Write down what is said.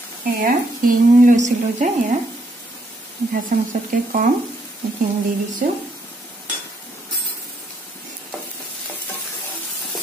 এয়া হিং লৈছিলোঁ যে, এয়া আধা চামুচতকৈ কম হিং দি দিছোঁ।